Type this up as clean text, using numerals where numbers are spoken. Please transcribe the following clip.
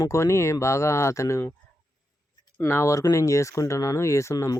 నమ్ముకొని బాగా అతను నా వరకు నేను చేసుకుంటున్నాను. యేసుని.